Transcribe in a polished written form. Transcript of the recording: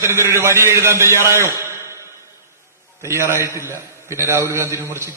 ഒരു വരി എഴുതാൻ തയ്യാറായോ? തയ്യാറായിട്ടില്ല. പിന്നെ രാഹുൽ ഗാന്ധി വിമർശിക്കും.